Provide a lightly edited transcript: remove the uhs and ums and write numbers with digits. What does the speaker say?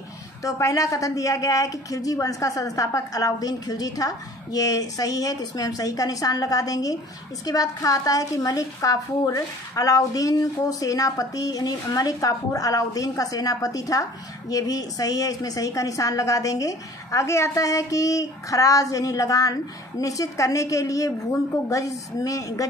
तो पहला कथन दिया गया है कि खिलजी वंश का संस्थापक अलाउद्दीन खिलजी था, ये सही है, तो इसमें हम सही का निशान लगा देंगे। इसके बाद खा आता है कि मलिक काफूर अलाउद्दीन को सेनापति, यानी मलिक काफूर अलाउद्दीन का सेनापति था, ये भी सही है, इसमें सही का निशान लगा देंगे। आगे आता है कि खराज यानी लगान निश्चित करने के लिए भूमि को गज।